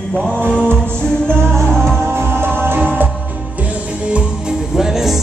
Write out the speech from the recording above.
Give me the greatest.